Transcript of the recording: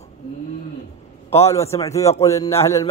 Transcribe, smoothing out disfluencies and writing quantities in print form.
قال: وسمعت يقول إن أهل.